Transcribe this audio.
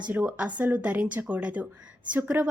అసలు ధరించకూడదు. శుక్రవారం.